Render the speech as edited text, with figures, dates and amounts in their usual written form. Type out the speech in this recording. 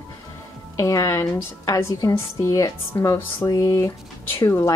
And as you can see, it's mostly too light.